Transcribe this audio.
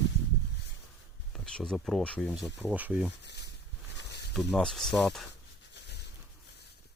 Так що запрошуємо, запрошуємо до нас в сад.